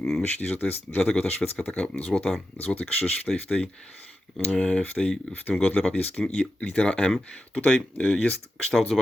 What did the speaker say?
Myśli, że to jest dlatego ta szwedzka taka złoty krzyż w tym godle papieskim i litera M. Tutaj jest kształt,